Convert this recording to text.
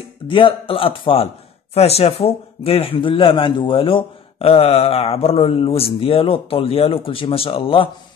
ديال الأطفال. فشافوا قال لي الحمد لله ما عنده والو، عبر له الوزن ديالو، الطول ديالو، كلشي ما شاء الله.